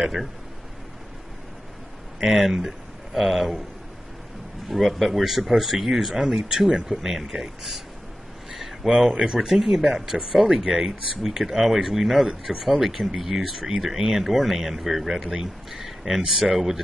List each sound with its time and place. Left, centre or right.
2.1 s speech: centre
3.3 s speech: centre
4.6 s speech: centre
8.5 s a sound: centre
9.1 s speech: centre